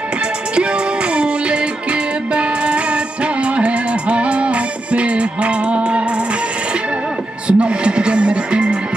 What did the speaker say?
क्यों लेके बैठा है हाथ पे हाथ? सुनाऊं क्या तुझे मेरे।